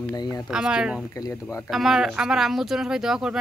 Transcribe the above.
नहीं है तो আমার আম্মুর জন্য সবাই দোয়া করবেন।